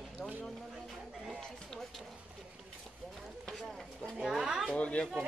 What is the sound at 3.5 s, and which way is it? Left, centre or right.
Speech, centre.